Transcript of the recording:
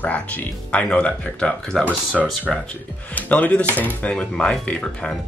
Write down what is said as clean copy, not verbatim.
Scratchy. I know that picked up because that was so scratchy. Now let me do the same thing with my favorite pen,